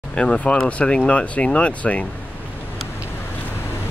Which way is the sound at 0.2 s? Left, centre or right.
Centre.